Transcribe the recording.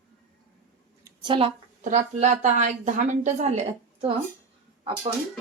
चला तर आपलं आता एक 10 मिनटं झाले तर आपण.